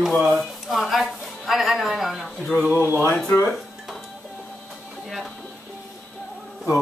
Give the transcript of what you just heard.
Oh, I know. You draw the little line through it. Yeah.